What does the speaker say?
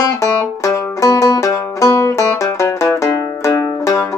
(no speech)